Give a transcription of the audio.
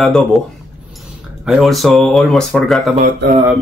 Adobo. I also almost forgot about